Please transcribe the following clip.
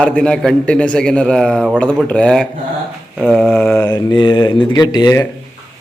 6 ದಿನ ಕಂಟಿನ್ಯೂಸ್ ಆಗಿ ಏನಾರ ಹೊಡೆದ್ಬಿಟ್ರೆ ನಿದ್ಗೆಟ್ಟಿ.